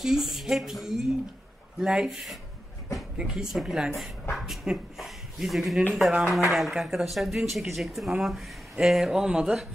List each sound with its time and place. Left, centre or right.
0.0 s speech: centre